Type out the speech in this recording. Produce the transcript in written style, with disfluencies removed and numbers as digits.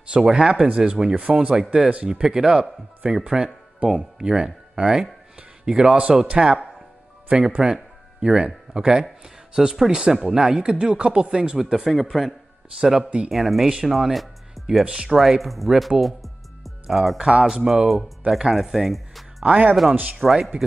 So what happens is when your phone's like this and you pick it up, fingerprint, boom, you're in, all right? You could also tap, fingerprint, you're in, okay? So it's pretty simple. Now you could do a couple things with the fingerprint, set up the animation on it. You have Stripe, Ripple, Cosmo, that kind of thing. I have it on Stripe because